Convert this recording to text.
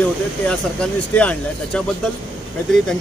होते ते या सरकारने स्टे आणलं आहे, त्याच्याबद्दल काहीतरी.